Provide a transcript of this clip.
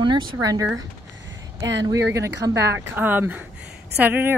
Owner surrender, and we are going to come back Saturday.